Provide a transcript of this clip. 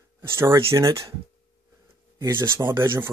A storage unit. Use a small bedroom for